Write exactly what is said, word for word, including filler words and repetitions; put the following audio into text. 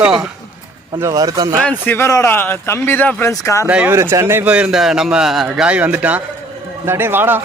கொஞ்சம் வருத்தம் தான். ஃப்ரெண்ட்ஸ், இவரோட தம்பி தான் ஃப்ரெண்ட்ஸ். காரணம். இந்த இவர் சென்னை போயிருந்த நம்ம காய் வந்துட்டான். இந்த டேய் வாடா.